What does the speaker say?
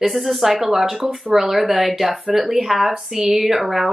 This is a psychological thriller that I definitely have seen around.